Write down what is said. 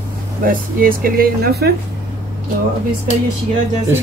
बस ये इसके लिए इनफ है। तो अब इसका ये शीरा जैसे।